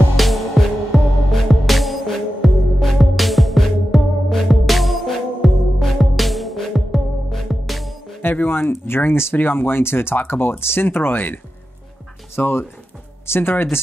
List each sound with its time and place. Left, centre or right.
0.2 s music: centre
8.4 s speech: left
12.4 s speech: left